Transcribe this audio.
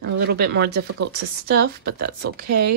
A little bit more difficult to stuff, but that's okay.